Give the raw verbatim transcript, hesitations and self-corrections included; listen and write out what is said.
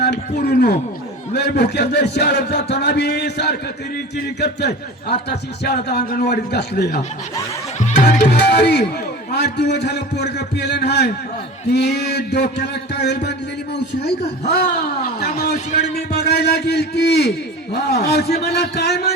पुरून लय भुक्याचं शाळेत जाताना बी सारखं किरी किरी करतय. आताशी शाळेत अंगणवाडीत घातले या. आणि कारभारी, आठ दिवस झालं पोरग पेलं नाही. ती डोक्याला टावेल बांधलेली मावशी आहे का? हा. त्या मावशीकडे मी बघायला गेलती. हा. मावशी मला काय?